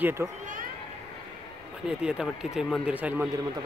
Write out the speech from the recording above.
Get हो। अनि यतापट्टि चाहिँ मन्दिर छ। अहिले मन्दिरमा।